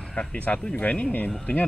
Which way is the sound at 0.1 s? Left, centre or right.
Left.